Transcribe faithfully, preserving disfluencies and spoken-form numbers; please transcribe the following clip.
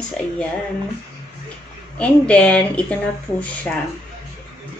Ayan. And then, ito na po siya.